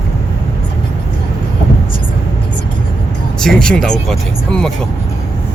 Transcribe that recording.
지금 키면 나올 것 같아. 한 번만 켜.